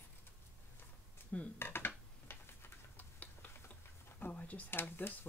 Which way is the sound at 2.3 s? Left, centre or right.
Left.